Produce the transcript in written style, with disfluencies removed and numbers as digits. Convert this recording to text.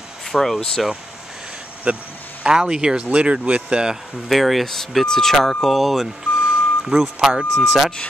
Froze, so the alley here is littered with various bits of charcoal and roof parts and such.